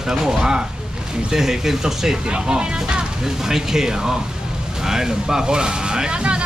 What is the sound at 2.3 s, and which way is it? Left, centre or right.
Speech, right.